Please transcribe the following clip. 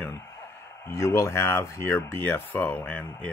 You will have here BFO, and